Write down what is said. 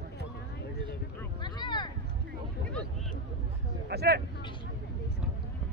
다시.